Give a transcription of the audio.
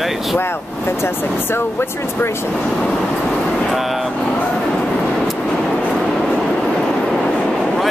Days. Wow, fantastic. So what's your inspiration?